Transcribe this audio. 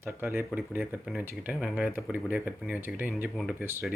தக்காளியை பொடி பொடியாக கட் பண்ணி வச்சுக்கிட்டேன். வெங்காயத்தை பொடி பொடியாக கட் பண்ணி வச்சுக்கிட்டேன். இஞ்சி பூண்டு பேஸ்ட் ரெடி.